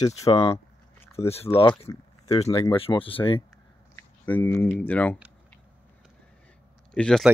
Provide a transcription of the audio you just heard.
Just for this vlog, there isn't like much more to say. Then, it's just like.